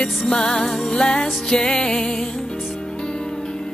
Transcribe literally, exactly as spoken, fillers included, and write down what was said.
It's my last chance.